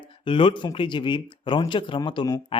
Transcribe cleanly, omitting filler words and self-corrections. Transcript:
લોટ ફૂંકણી જેવી રોંચક રમતોનું.